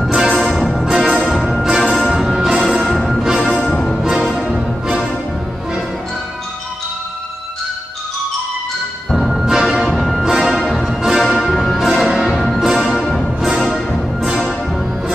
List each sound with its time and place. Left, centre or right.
0.3 s music: centre
4.0 s music: centre
9.1 s music: centre